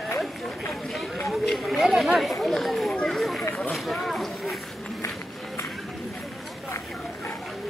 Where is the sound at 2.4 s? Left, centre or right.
Centre.